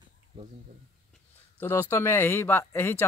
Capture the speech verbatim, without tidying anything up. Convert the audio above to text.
तो दोस्तों मैं यही बात यही।